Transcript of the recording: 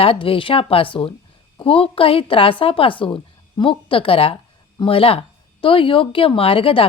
द्वेषापासून, खूप काही त्रासापासून मुक्त करा. मला तो योग्य मार्ग दाखवा.